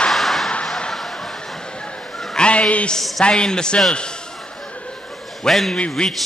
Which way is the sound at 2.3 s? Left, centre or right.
Left.